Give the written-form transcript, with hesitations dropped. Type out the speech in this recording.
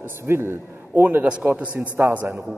Es will, ohne dass Gott es ins Dasein ruft.